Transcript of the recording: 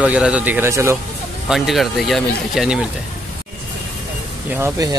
वगैरह तो दिख रहा है, चलो हंट करते हैं क्या मिलता है क्या नहीं मिलता है। यहाँ पे है।